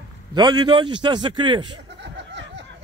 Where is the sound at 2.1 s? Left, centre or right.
Right.